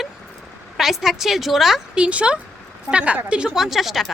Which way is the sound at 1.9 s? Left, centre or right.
Centre.